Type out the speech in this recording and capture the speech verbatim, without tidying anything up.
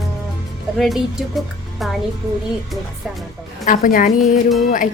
Ready to cook panipuri mix ആണ് കേട്ടോ. അപ്പോൾ ഞാൻ ഈ ഒരു.